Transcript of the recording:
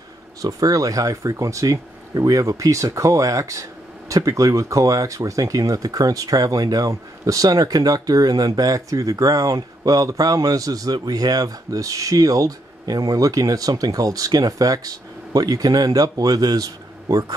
So fairly high frequency. Here we have a piece of coax. Typically with coax, we're thinking that the current's traveling down the center conductor and then back through the ground. Well, the problem is that we have this shield, and we're looking at something called skin effects. What you can end up with is we're